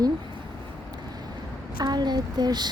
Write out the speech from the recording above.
Ale też